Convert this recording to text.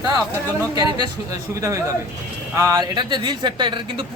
আপনার জন্য ক্যারিতে সুবিধা হয়ে যাবে। আর এটার যে রিল সেটটা, এটার কিন্তু।